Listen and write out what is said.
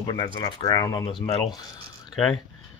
Hoping that's enough ground on this metal. Okay.